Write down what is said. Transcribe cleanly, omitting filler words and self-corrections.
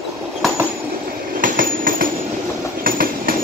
(no speech)